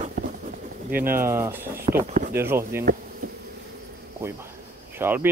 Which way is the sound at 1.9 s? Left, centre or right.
Right.